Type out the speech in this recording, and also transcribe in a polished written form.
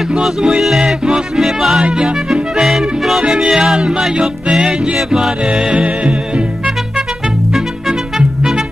Lejos, muy lejos me vaya, dentro de mi alma yo te llevaré.